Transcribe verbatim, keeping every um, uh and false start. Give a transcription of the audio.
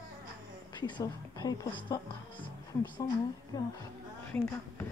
Piece of paper stuck from somewhere. Get off my finger.